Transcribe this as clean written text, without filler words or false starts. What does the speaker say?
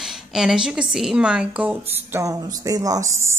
And as you can see, my gold stones, they lost